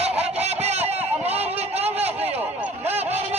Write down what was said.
خرچہ پیا، عوام دی کم ویکھ لیو۔ میں۔